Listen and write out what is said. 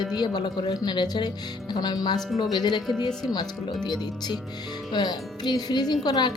দিয়ে ভালো করে নেড়ে ছেড়ে এখন আমি মাছগুলো বেঁধে রেখে দিয়েছি, মাছগুলো দিয়ে দিচ্ছি। ফ্রিজিং করা।